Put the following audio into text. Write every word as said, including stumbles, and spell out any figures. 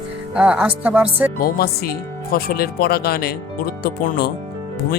আস্থা বাড়ছে। মৌমাছি ফসলের পরাগায়নে গুরুত্বপূর্ণ ভূমিকা।